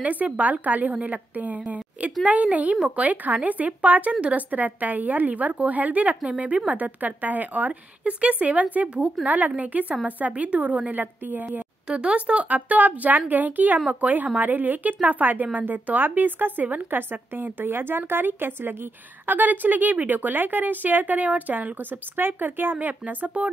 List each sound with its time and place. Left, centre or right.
0.0 s a woman's voice: right
11.9 s a woman's voice: right